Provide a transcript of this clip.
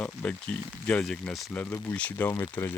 Belki gelecek nesillerde bu işi devam ettirecek.